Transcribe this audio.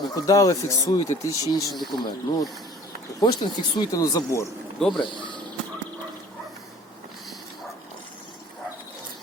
Ну, куди ви фіксуєте ті чи інші документи? Ну, от, хочете, фіксуйте, ну, забор. Добре?